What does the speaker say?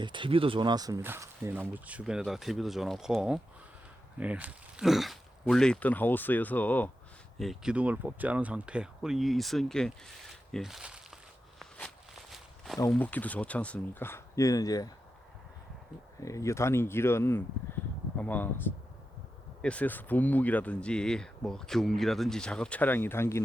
퇴비도 줘놨습니다. 예, 나무 주변에다가 퇴비도 줘놓고, 예, 원래 있던 하우스에서 기둥을 뽑지 않은 상태. 우리 있으니까 나무 먹기도 좋지 않습니까? 얘는 이제 이 다닌 길은 아마 SS 분무기라든지 뭐 경운기라든지 작업 차량이 당기는.